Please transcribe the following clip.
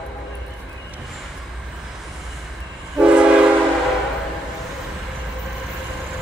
(no speech)